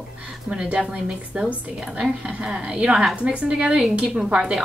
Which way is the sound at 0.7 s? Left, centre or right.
Right.